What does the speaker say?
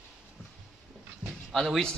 And which